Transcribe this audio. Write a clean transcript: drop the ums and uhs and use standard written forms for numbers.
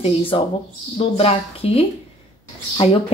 Ó, vou dobrar aqui. Aí eu